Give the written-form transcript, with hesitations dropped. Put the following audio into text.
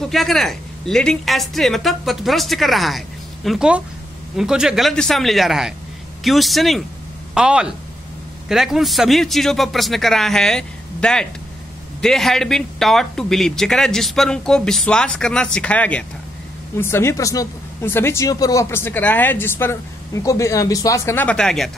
क्या कर रहा है? लीडिंग एस्ट्रे मतलब पथभ्रष्ट कर रहा है, उनको जो गलत दिशा में ले जा रहा है। क्वेश्चनिंग ऑल, कह रहा है कि उन सभी चीजों पर प्रश्न कर रहा है that they had been taught to believe, जो कह रहा है जिस पर उनको विश्वास करना सिखाया गया था, उन सभी प्रश्नों, उन सभी चीजों पर वह प्रश्न कर रहा है जिस पर उनको विश्वास करना बताया गया था।